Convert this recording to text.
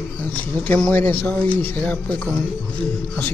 Si no te mueres hoy, será pues con los